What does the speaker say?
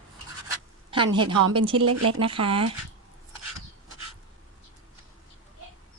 หั่นเห็ดหอมเป็นชิ้นเล็กๆนะคะ